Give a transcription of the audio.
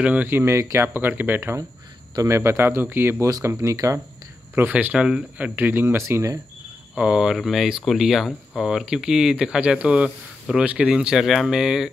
रहे कि मैं क्या पकड़ के बैठा हूँ, तो मैं बता दूँ कि ये बोस कंपनी का professional drilling machine है और मैं इसको लिया हूँ। और क्योंकि देखा जाए तो रोज़ के दिनचर्या में।